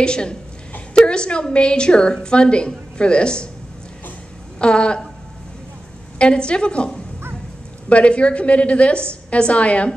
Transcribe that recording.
There is no major funding for this, and it's difficult. But if you're committed to this, as I am,